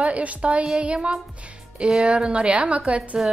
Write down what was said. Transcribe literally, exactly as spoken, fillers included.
Iš to įėjimo. Ir norėjome, kad